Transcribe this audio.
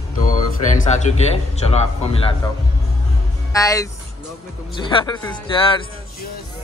तो फ्रेंड्स आ चुके हैं, चलो आपको मिलाता हूँ। Guys, cheers.